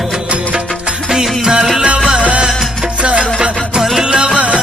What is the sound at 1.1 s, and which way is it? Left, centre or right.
Music, centre.